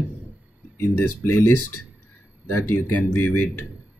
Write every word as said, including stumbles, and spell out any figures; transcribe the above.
In this playlist that you can view it.